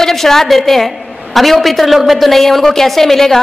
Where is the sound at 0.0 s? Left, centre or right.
Centre.